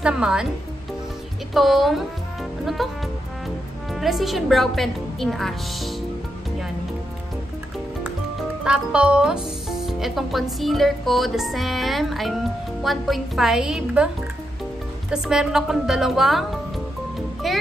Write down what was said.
Naman, itong, ano to? Precision Brow Pen in Ash. Yan. Tapos, itong concealer ko, the same, I'm 1.5. Tapos, meron akong dalawang hair